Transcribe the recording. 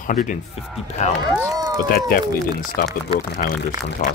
150 pounds. But that definitely didn't stop the Broken Highlanders from tossing.